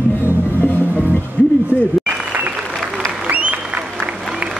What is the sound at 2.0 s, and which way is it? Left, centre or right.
Applause, right.